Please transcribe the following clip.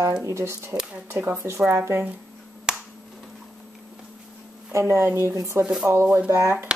You just take off this wrapping, and then you can flip it all the way back.